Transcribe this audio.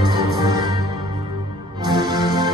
(no speech)